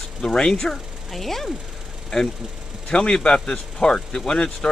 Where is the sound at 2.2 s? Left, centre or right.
Centre.